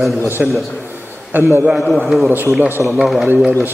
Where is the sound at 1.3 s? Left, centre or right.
Right.